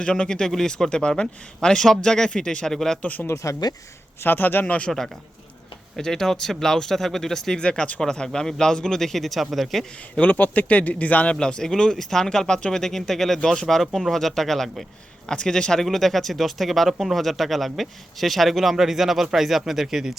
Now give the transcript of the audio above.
জন্য কিন্তু এগুলো ইউজ করতে পারবেন, মানে সব জায়গায় ফিট এই শাড়িগুলো, এত সুন্দর থাকবে। ৭,৯০০ টাকা। এই যে এটা হচ্ছে ব্লাউজটা থাকবে, দুইটা স্লিভসে কাজ করা থাকবে। আমি ব্লাউজগুলো দেখিয়ে দিচ্ছি আপনাদেরকে। এগুলো প্রত্যেকটাই ডিজাইনার ব্লাউজ। এগুলো স্থানকাল পাত্রভেদে কিনতে গেলে 10, 12, 15 হাজার টাকা লাগবে। আজকে যে শাড়িগুলো দেখাচ্ছি 10 থেকে 12, 15 হাজার টাকা লাগবে। সেই শাড়িগুলো আমরা রিজনেবল প্রাইসে আপনাদেরকে দিচ্ছি।